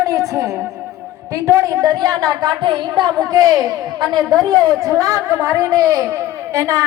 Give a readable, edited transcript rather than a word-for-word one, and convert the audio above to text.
છે. ટીટોડી દરિયાના કાંઠે ઈંડા મૂકે અને દરિયો છલાંગ મારીને એના.